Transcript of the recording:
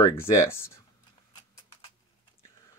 Exist.